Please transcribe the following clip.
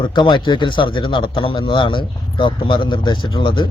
വൃക്ക മാറ്റിവെക്കൽ സർജറി നടത്തണം എന്നതാണ് ഡോക്ടർമാർ നിർദ്ദേശിച്ചിട്ടുള്ളത്.